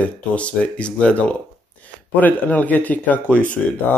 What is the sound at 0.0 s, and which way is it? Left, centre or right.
Speech, left.